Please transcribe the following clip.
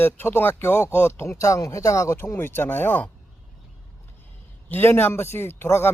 초등학교 그 동창 회장하고 총무 있잖아요. 1년에 한 번씩.